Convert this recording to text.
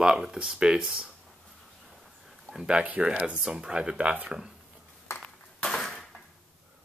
Lot with the space. And back here it has its own private bathroom.